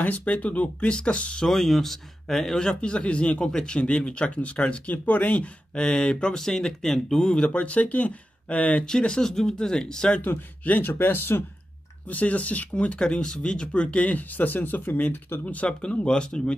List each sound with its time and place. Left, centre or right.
0.0 s speech: left
1.4 s speech: centre
2.5 s speech: left
7.5 s speech: left
8.8 s speech: centre
10.2 s speech: left
12.1 s speech: left
13.4 s speech: left
15.4 s speech: left
16.1 s speech: left